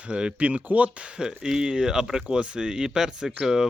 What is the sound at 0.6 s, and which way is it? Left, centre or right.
Speech, right.